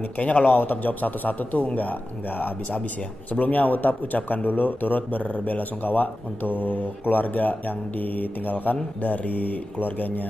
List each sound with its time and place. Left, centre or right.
0.2 s a man's voice: left
5.6 s a man's voice: left